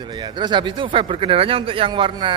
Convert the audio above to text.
Ya. Terus habis itu vibe berkendaranya untuk yang warna